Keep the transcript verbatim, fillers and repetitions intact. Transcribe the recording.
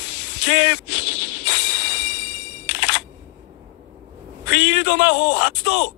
ゲームフィールド魔法発動。